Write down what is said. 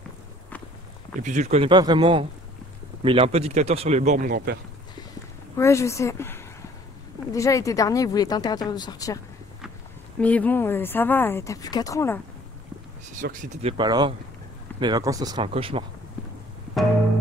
Et puis tu le connais pas vraiment, hein. Mais il est un peu dictateur sur les bords, mon grand-père. Ouais, je sais. Déjà, l'été dernier, il voulait t'interdire de sortir. Mais bon, ça va, t'as plus 4 ans là. C'est sûr que si t'étais pas là, mes vacances, ça serait un cauchemar.